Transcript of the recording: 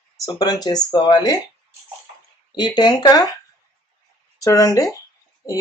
శుభ్రం చేసుకోవాలి. ఈ టెంక చూడండి, ఈ